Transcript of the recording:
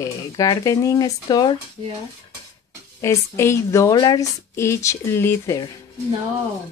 Gardening store. Yeah. It's $8 each liter. No.